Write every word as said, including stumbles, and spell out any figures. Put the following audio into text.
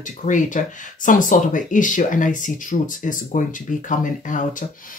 To create some sort of an issue, and I see truth is going to be coming out.